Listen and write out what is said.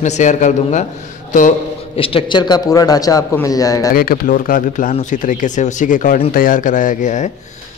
में शेयर कर दूंगा, तो स्ट्रक्चर का पूरा ढांचा आपको मिल जाएगा। आगे के फ्लोर का भी प्लान उसी तरीके से उसी के अकॉर्डिंग तैयार कराया गया है।